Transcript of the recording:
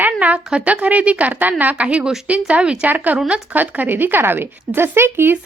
त्यांना खत खरेदी करताना काही गोष्टींचा विचार करूनच खत खरेदी करावे, जसे की.